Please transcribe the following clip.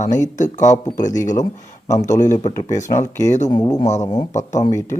அனைத்து காப்பு பிரதிகளும் நாம் தொழிலை பற்றி பேசினால் கேது முழு மாதமும் 10ஆம் வீட்டில்.